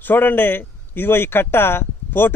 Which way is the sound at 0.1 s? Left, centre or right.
Left.